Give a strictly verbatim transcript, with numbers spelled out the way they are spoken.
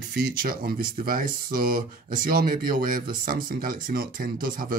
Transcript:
Feature on this device. So as you all may be aware, the Samsung Galaxy Note ten does have a